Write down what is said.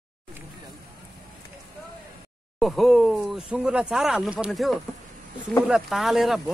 ओहो, सुँगुरलाई चारो हाल्नु पर्ने थियो, सुँगुरलाई पालेर।